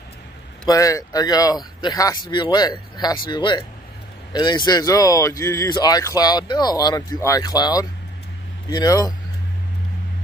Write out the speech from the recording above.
But I go, there has to be a way. There has to be a way. And then he says, oh, do you use iCloud? No, I don't do iCloud. You know?